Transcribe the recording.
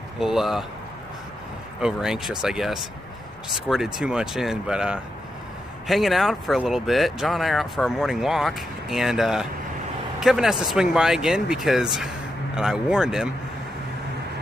A little over anxious, I guess. Just squirted too much in, but hanging out for a little bit. John and I are out for our morning walk, and Kevin has to swing by again because, and I warned him,